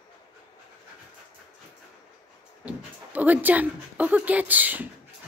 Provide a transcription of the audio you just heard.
Pogo jump, Pogo catch.